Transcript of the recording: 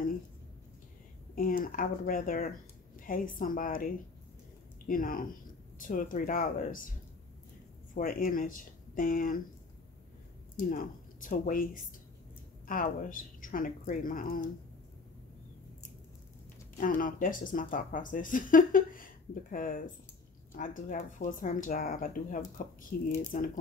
And I would rather pay somebody, you know, $2 or $3 for an image than, you know, to waste hours trying to create my own. I don't know, that's just my thought process because I do have a full-time job. I do have a couple kids and a